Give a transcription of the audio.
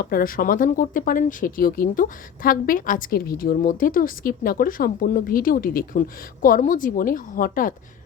আপনারা সমাধান করতে পারেন সেটিও কিন্তু থাকবে আজকের ভিডিওর মধ্যে। তো স্কিপ না করে সম্পূর্ণ ভিডিওটি দেখুন। কর্মজীবনে হঠাৎ